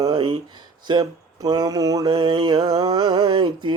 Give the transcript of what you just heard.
செப்பமுடையாய்.